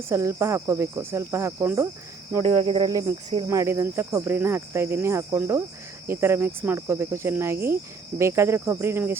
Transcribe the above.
ಸ್ವಲ್ಪ ಹಾಕ್ಕೋಬೇಕು. ಸ್ವಲ್ಪ ಹಾಕ್ಕೊಂಡು ನೋಡಿ, ಇವಾಗ ಇದರಲ್ಲಿ ಮಿಕ್ಸಿಲಿ ಮಾಡಿದಂಥ ಕೊಬ್ಬರಿನ ಹಾಕ್ತಾಯಿದ್ದೀನಿ. ಹಾಕ್ಕೊಂಡು ಈ ಥರ ಮಿಕ್ಸ್ ಮಾಡ್ಕೋಬೇಕು ಚೆನ್ನಾಗಿ. ಬೇಕಾದರೆ ಕೊಬ್ಬರಿ ನಿಮಗೆ.